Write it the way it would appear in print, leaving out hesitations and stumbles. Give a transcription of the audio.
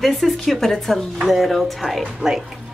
This is cute, but it's a little tight. Like,